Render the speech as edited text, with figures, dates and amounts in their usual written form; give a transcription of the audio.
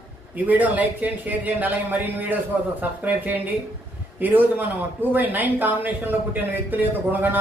ఈ వీడియోని లైక్ చేయండి, షేర్ చేయండి, అలాగే మరిన్ని వీడియోస్ కోసం సబ్స్క్రైబ్ చేయండి. ఈరోజు మనం 2/9 కాంబినేషన్లో పుట్టిన వ్యక్తుల యొక్క గుణగణాలు.